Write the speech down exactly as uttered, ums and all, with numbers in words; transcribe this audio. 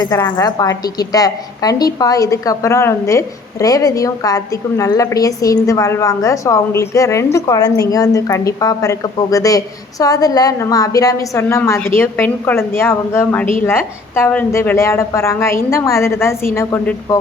இருக்கிறாங்க பாட்டிக்கிட்ட. கண்டிப்பாக இதுக்கப்புறம் வந்து ரேவதியும் கார்த்திக்கும் நல்லபடியாக சேர்ந்து வாழ்வாங்க. ஸோ அவங்களுக்கு ரெண்டு குழந்தைங்க வந்து கண்டிப்பாக பிறக்க போகுது. ஸோ அதில் நம்ம அபிராமி சொன்ன மாதிரியே பெண் குழந்தையா அவங்க மடியில் தவழ்ந்து விளையாட போகிறாங்க. இந்த மாதிரி தான் சீனை கொண்டுட்டு போவாங்க.